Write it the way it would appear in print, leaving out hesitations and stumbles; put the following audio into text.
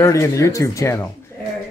In the YouTube channel.